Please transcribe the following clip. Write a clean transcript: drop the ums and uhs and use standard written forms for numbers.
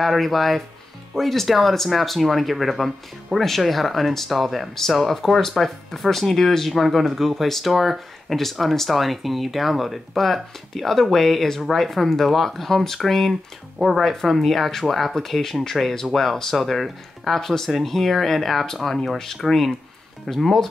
Battery life, or you just downloaded some apps and you want to get rid of them, we're going to show you how to uninstall them. So of course, the first thing you do is you want to go into the Google Play Store and just uninstall anything you downloaded. But the other way is right from the lock home screen or right from the actual application tray as well. So there are apps listed in here and apps on your screen. There's multiple